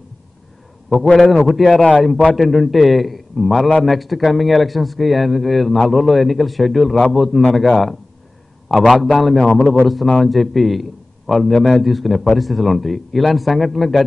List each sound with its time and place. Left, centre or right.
1.0 s a man's voice: centre
1.5 s a man's voice: centre